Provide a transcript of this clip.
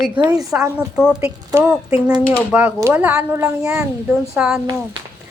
Uy guys, sa ano to, TikTok. Tingnan nyo, bago. Wala, ano lang yan. Doon sa ano.